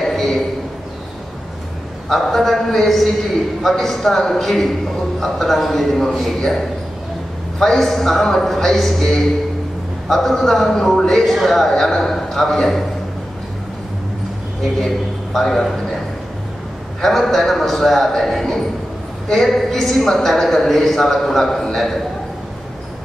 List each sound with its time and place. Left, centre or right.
0.0 s a sound: centre
2.0 s a man's voice: centre
14.6 s a man's voice: centre
17.0 s a man's voice: centre